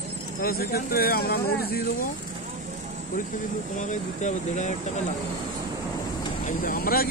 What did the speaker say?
তাহলে সেক্ষেত্রে আমরা নোটিশ দিয়ে দেবো, পরীক্ষা কিন্তু তোমাকে দিতে হবে, 1500 টাকা লাগবে। আর যদি আমরা।